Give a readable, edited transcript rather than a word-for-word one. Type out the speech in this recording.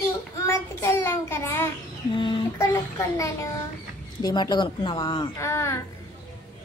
మత్తుకెళ్ళాం కదా, కొనుక్కున్నాను. డిమార్ట్లో కొనుక్కున్నావా?